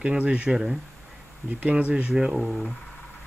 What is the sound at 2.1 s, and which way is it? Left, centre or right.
Speech, centre.